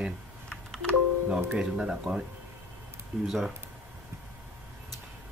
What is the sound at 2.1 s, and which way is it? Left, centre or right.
Speech, right.